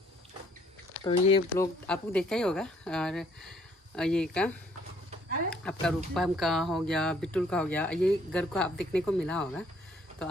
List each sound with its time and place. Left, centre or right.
1.0 s speech: centre
1.9 s speech: centre